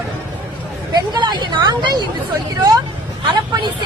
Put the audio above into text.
பெண்களாகிய நாங்கள் இன்று சொல்கிறோம், அறப்பணி.